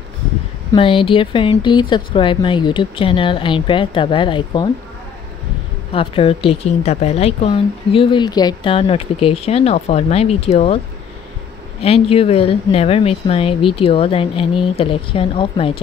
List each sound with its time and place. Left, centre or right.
0.7 s speech: left
5.9 s speech: left
11.8 s speech: left